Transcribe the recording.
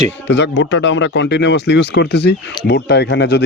তো যাক, ভুট্টাটা আমরা কন্টিনিউয়াসলি ইউজ করতেছি। ভুট্টা এখানে যদি